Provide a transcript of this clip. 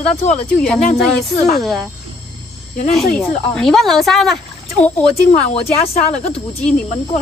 知道错了就原谅这一次吧，原谅这一次啊！你问老三吧。我今晚我家杀了个土鸡，你们过来。